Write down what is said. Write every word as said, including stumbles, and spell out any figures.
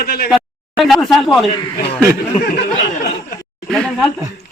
सांगतो. लगन झालं.